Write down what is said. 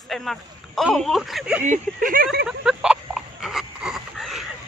Enak. Oh.